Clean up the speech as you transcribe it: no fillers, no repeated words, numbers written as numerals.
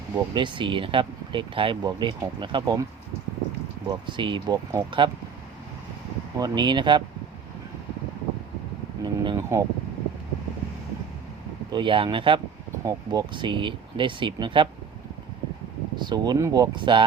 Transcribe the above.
บวกด้วย 4 นะครับ เลขท้ายบวกด้วย 6 นะครับผม บวก 4 บวก 6 ครับ งวดนี้นะครับ 116 ตัวอย่างนะครับ 6 บวก 4 ได้ 10 นะครับ 0 บวก